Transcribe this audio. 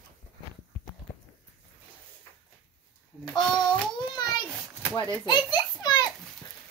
Oh my. What is it? Is this my?